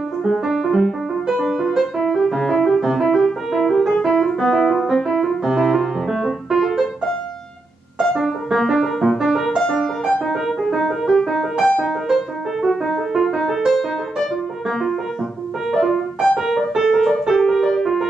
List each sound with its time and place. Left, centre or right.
0.2 s music: centre
1.8 s music: centre
4.0 s piano: centre
4.3 s music: centre
8.0 s music: centre
9.6 s music: centre
14.7 s music: centre
16.3 s keyboard: centre
17.3 s music: centre